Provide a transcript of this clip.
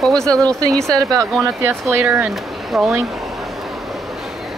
What was that little thing you said about going up the escalator and rolling?